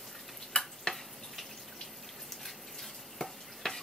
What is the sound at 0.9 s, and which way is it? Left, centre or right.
Frying, left.